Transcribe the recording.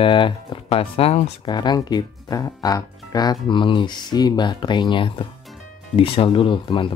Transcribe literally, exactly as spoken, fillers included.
Terpasang, sekarang kita akan mengisi baterainya tuh diesel dulu teman-teman.